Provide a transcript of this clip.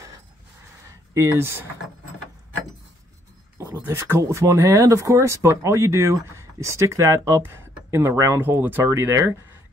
Is a little difficult with one hand, of course, but all you do is stick that up in the round hole that's already there.